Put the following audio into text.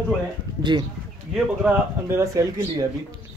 जो है जी, ये बकरा मेरा सेल के लिए अभी।